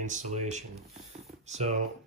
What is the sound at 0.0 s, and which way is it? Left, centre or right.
Speech, right.